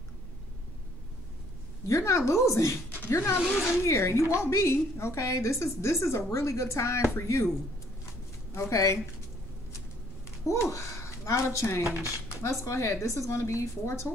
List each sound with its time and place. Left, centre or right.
1.9 s a woman's voice: left
3.1 s a woman's voice: left
3.3 s speech: centre
3.8 s a woman's voice: left
8.0 s a sound: left
10.4 s a woman's voice: left